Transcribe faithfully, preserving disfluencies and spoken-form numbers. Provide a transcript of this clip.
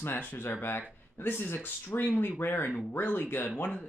Smashers are back. Now, this is extremely rare and really good. One of the,